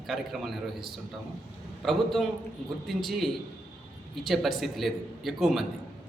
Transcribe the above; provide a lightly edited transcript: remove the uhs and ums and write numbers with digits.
కార్యక్రమాలు నిర్వహిస్తుంటాము. ప్రభుత్వం గుర్తించి ఇచ్చే పరిస్థితి లేదు ఎక్కువ మంది.